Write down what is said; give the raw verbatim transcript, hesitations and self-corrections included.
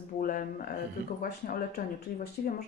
bólem, mhm. tylko właśnie o leczeniu. Czyli właściwie można